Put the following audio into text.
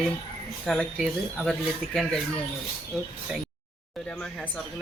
Collect ചെയ്ത് അവരിലെത്തിക്കാൻ കഴിഞ്ഞു എന്നത്. Thank Panorama has.